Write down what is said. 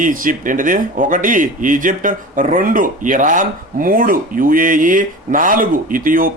Egypt. ఏంటిది? 1 Egypt, 2 Iran, 3 UAE, 4 Ethiopia.